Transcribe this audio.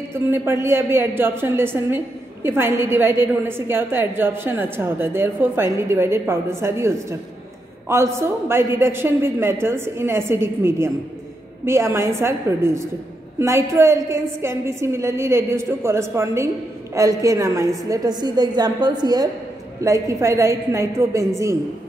तुमने पढ़ लिया अभी एडजॉर्प्शन लेसन में कि फाइनली डिवाइडेड होने से क्या होता है, एडजॉर्प्शन अच्छा होता है। Therefore finely divided powders are used. Also by reduction with metals in acidic medium भी amines are produced. Nitroalkanes can be similarly reduced to corresponding alkane amines. Let us see the examples here. Like if I write nitrobenzene.